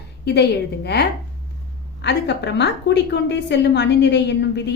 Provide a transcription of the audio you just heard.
இதை எழுதுங்க. அதுக்கப்புறமா கூடிக்கொண்டே செல்லும் அணுநிறை என்னும் விதி.